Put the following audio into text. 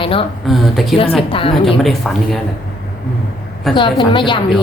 เนาะ เออแต่คิดว่าน่าจะไม่ได้ฝันอีกแล้วแหละ เพื่อเพิ่นมาย้ำอ